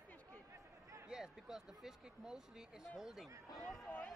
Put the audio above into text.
Fish kick. Yes, because the fish kick mostly is holding. No.